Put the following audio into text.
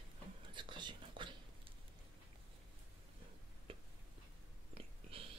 難しいな、これ。